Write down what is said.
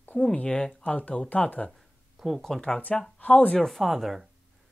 Cum e al tău tată? Cu contracția How's your father?